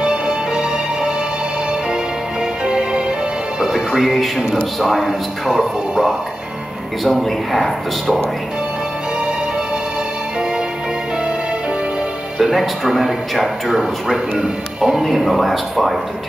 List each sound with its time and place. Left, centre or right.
0.0 s music: centre
2.6 s music: centre
4.7 s speech: centre
5.5 s speech: centre
7.1 s speech: centre
12.4 s speech: centre